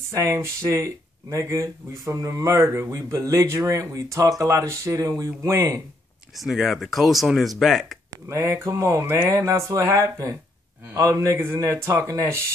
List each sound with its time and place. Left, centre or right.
0.1 s speech: right
6.4 s speech: centre
8.3 s speech: right